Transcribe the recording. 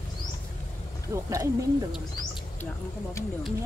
Luộc để miếng đường. Dạ, không có bỏ miếng đường.